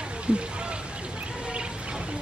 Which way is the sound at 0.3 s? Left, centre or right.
Right.